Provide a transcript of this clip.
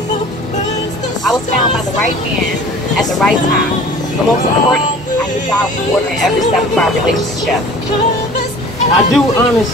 I was found by the right man at the right time. But most importantly, I knew God was ordering every step of our relationship. I do honestly.